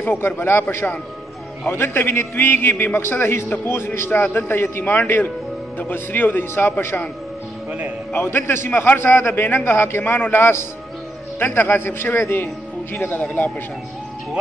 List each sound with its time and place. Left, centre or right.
0.0 s a man's voice: left
8.1 s a man's voice: left